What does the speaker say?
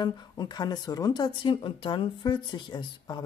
Und kann es so runterziehen und dann füllt sich es. Aber